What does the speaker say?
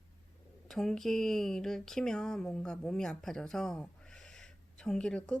전기를 키면 뭔가 몸이 아파져서 전기를 끄고.